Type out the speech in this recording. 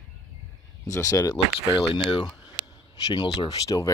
As I said, it looks fairly new. Shingles are still very